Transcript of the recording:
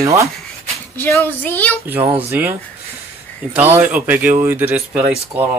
Lá? Joãozinho. Joãozinho. Então eu peguei o endereço pela escola.